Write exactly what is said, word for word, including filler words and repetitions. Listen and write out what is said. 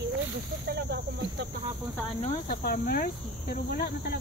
Uy, gusto talaga ako mag-stop kahapon sa ano, sa farmers. Pero wala na talaga.